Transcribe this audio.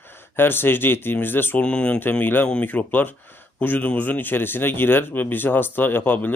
Her secde ettiğimizde solunum yöntemiyle bu mikroplar vücudumuzun içerisine girer ve bizi hasta yapabilir.